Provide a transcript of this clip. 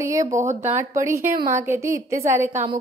ये बहुत डांट पड़ी है। माँ कहती इतने सारे कामों।